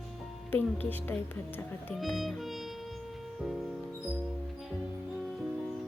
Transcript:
Pinkish type ಹಚ್ಚಕತ್ತೀನಿ ರೀ ನಾ.